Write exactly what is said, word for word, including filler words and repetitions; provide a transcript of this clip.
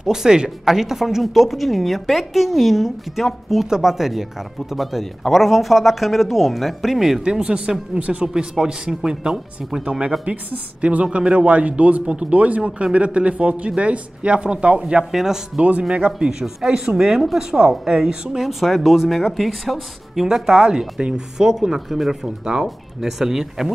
Ou seja, a gente tá falando de um topo de linha pequenino que tem uma puta bateria, cara, puta bateria. Agora vamos falar da câmera do homem, né? Primeiro, temos um sensor principal de cinquenta, cinquenta megapixels, temos uma câmera wide de doze ponto dois e uma câmera telefoto de dez e a frontal de apenas doze megapixels. É isso mesmo, pessoal? É isso mesmo, só é doze megapixels. E um detalhe, tem um foco na câmera frontal nessa linha. É muito